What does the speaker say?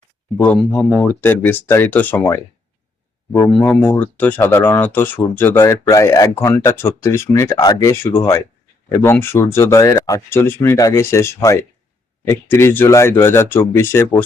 ব্রহ্ম মুহূর্তের বিস্তারিত সময়। ব্রহ্ম মুহূর্ত সাধারণত সূর্যোদয়ের প্রায় 1 ঘন্টা 36 মিনিট আগে শুরু হয় এবং সূর্যোদয়ের 48 মিনিট আগে শেষ হয়। 31 জুলাই 2024-এ।